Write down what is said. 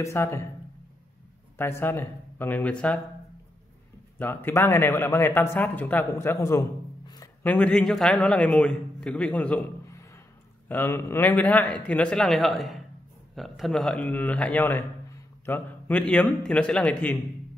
Sát này, tai sát này và ngày nguyệt sát. Đó, thì ba ngày này gọi là ba ngày tam sát thì chúng ta cũng sẽ không dùng. Ngày nguyệt hình trong tháng nó là ngày mùi thì quý vị không sử dụng. Ngày nguyệt hại thì nó sẽ là ngày hợi, thân và hợi hại nhau này. Đó, nguyệt yếm thì nó sẽ là ngày thìn.